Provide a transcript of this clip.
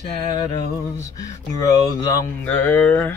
Shadows grow longer.